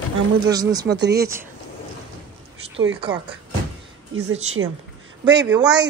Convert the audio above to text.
А мы должны смотреть, что и как, и зачем. Baby, why?